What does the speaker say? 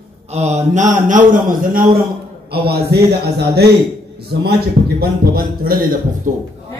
نه نورم زه نورم اوازې د ازادۍ، زما چې پکې بند په بند تړلې د پښتو.